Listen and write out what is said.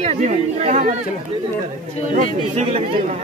जी।